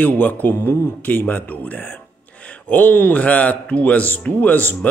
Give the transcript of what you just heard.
A comum queimadura. Honra a tuas duas mãos.